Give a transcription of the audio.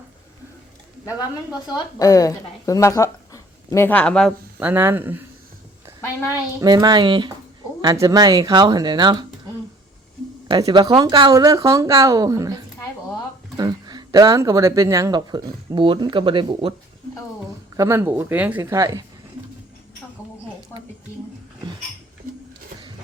แบบว่ามันบ่สดบ่ เออ จะได เพิ่นว่าเขาแม่ค้าว่าอันนั้น ใหม่ ใหม่ ๆ โอ้ อาจจะไหม้เขาหั่นแหละเนาะ อืม แต่สิว่าของเก่าเด้อของเก่าหั่นน่ะ ก็สิขายบ่ออก เออแต่ว่ามันก็บ่ได้เป็นหยังดอกเพิ่งบูดมันก็บ่ได้บูด โอ้ คันมันบูดก็ยังสิไข่ เฮาก็บ่ฮู้ความเป็นจริง